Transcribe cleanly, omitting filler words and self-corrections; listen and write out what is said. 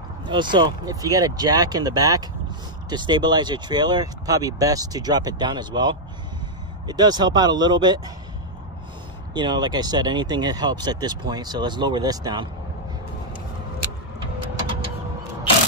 Also, if you got a jack in the back to stabilize your trailer, it's probably best to drop it down as well. It does help out a little bit. You know, like I said, anything that helps at this point. So let's lower this down.